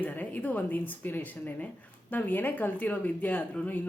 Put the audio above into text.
ಇದು ಒಂದು ಇನ್ಸ್ಪಿರೇಷನ್ನೇನೆ. ನಾವು ಏನೇ ಕಲ್ತಿರೋ ವಿದ್ಯೆ ಆದ್ರೂ.